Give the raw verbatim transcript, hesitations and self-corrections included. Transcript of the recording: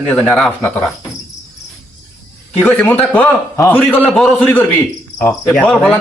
নিয়ে জানি আর আস না তোরা। কি কইছি মন থাকবো? হ্যাঁ। চুরি করলে বড় চুরি করবি। হ্যাঁ। এ ফল ফলান।